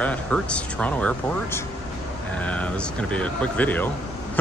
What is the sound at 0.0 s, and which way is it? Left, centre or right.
Speech, centre.